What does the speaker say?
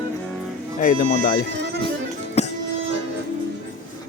А йдемо далі.